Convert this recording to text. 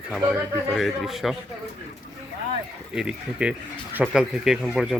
খামারের ভিতরের দৃশ্য। এদিক থেকে সকাল থেকে এখন পর্যন্ত।